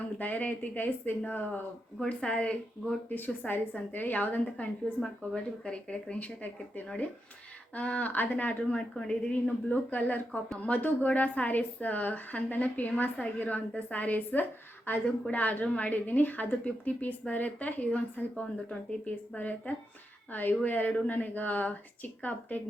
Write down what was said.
ನಮ್ಗೆ ಧೈರ್ಯ ಐತಿ ಗೈಸ್. ಇನ್ನು gold sari, gold tissue saris ಅಂತೇಳಿ ಯಾವುದಂತ ಕನ್ಫ್ಯೂಸ್ ಮಾಡ್ಕೋಬೇಡ್ರಿ. ಬೇಕಾದ್ರೆ ಈ ಕಡೆ ಸ್ಕ್ರೀನ್ಶಾಟ್ ಹಾಕಿರ್ತೀವಿ ನೋಡಿ. ಅದನ್ನು ಆರ್ಡ್ರ್ ಮಾಡ್ಕೊಂಡಿದ್ದೀವಿ. ಇನ್ನು blue colour copy Madhugowda saris ಅಂತಲೇ ಫೇಮಸ್ ಆಗಿರುವಂಥ ಸ್ಯಾರೀಸ್, ಅದನ್ನು ಕೂಡ ಆರ್ಡ್ರ್ ಮಾಡಿದ್ದೀನಿ. ಅದು 50 ಪೀಸ್ ಬರುತ್ತೆ, ಇದೊಂದು ಸ್ವಲ್ಪ ಒಂದು 20 ಪೀಸ್ ಬರುತ್ತೆ. ಇವು ಎರಡು ನನಗೆ ಚಿಕ್ಕ ಅಪ್ಡೇಟ್.